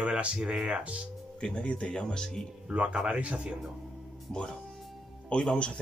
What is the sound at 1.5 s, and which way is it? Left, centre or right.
Speech, left.